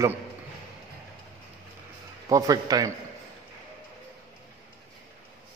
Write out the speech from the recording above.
Perfect time.